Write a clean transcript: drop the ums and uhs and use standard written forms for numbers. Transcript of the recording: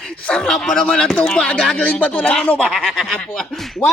Sarap pa naman ang tuba. Gagaling ba ito lang ano ba?